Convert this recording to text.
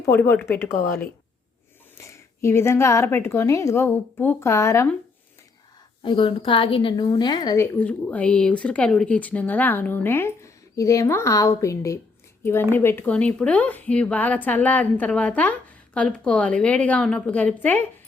పొడి పొడి పెట్టుకోవాలి. ఈ విధంగా ఆరబెట్టుకొని ఇదిగో ఉప్పు, కారం, ఇదిగో కాగిన నూనె, అదే ఈ ఉసిరికాయలు ఉడికించినాం కదా ఆ నూనె, ఇదేమో ఆవు పిండి, ఇవన్నీ పెట్టుకొని ఇప్పుడు ఇవి బాగా చల్లారిన తర్వాత కలుపుకోవాలి. వేడిగా ఉన్నప్పుడు కలిపితే